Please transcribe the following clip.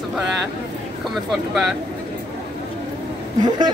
Så bara kommer folk och bara.